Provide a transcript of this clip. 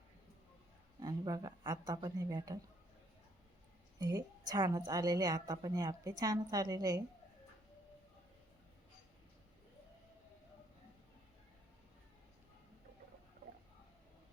आणि बघा आता पण हे बॅटर हे छानच आलेले आहे. आता पण हे आप्पे छानच आलेले आहे.